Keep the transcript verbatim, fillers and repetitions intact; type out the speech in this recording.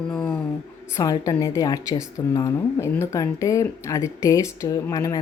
Salt అనేది add చేస్తున్నాను, ఎందుకంటే అది టేస్ట్ మనం.